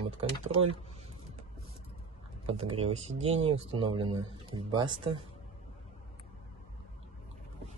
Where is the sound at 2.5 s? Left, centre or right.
Centre.